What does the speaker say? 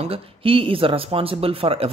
He is responsible for